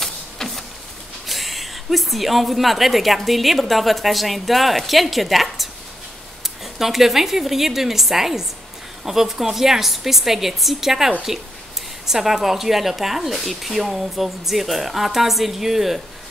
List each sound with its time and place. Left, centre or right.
0.0 s printer: centre
1.2 s a woman's voice: centre